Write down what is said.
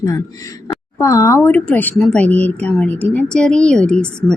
അപ്പോൾ ആ ഒരു പ്രശ്നം പരിഹരിക്കാൻ വേണ്ടിയിട്ട് ഞാൻ ചെറിയൊരു ഇസ്മ.